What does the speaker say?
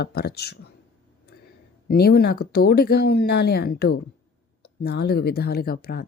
పరచు, నీవు నాకు తోడుగా ఉండాలి అంటూ నాలుగు విధాలుగా.